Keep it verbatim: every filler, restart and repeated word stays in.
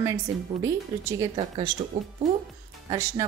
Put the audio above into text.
ಮೆಣಸಿನ ಪುಡಿ, ರುಚಿಗೆ ತಕ್ಕಷ್ಟು ಉಪ್ಪು, ಅರಿಶಿನ.